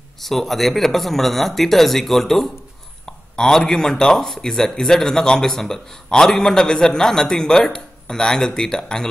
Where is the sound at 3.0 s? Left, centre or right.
Centre.